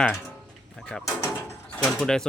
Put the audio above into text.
นะครับ ส่วนผู้ใดส